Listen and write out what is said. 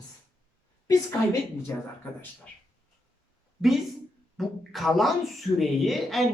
Biz kaybetmeyeceğiz arkadaşlar. Biz bu kalan süreyi en